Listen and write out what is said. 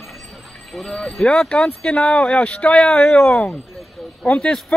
Ja, ganz genau, ja, Steuererhöhung. Und das